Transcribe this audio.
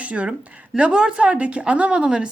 Başlıyorum. Laboratuvardaki ana vanaların